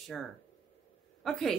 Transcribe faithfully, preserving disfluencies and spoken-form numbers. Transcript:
Sure. Okay.